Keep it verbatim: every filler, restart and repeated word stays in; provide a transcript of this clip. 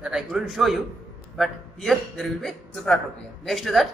That I couldn't show you, but here there will be supratrochlear. Next to that.